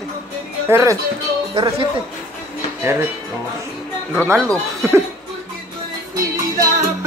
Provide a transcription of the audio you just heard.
R7. R. Ronaldo.